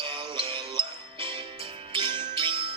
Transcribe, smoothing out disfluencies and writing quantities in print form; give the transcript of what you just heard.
Lá, lá, lá. Plim, plim.